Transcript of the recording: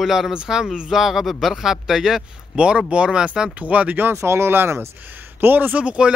Qo'ylarimiz ham uzog'i bir haftaga borib bormasdan tug'adigan soliqlarimiz. To'g'risi, bu qo'ylar.